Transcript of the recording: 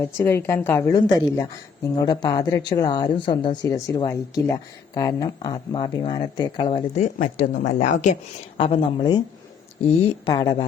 ചവച്ചു കഴിക്കാൻ കവിളും തരില്ല. നിങ്ങളുടെ പാദരക്ഷകൾ ആരും സ്വന്തം ശിരസിൽ വഹിക്കില്ല. കാരണം ആത്മാഭിമാനത്തേക്കാൾ വലുത് മറ്റൊന്നുമല്ല. ഓക്കെ, അപ്പം നമ്മൾ ഈ പാഠഭാഗം.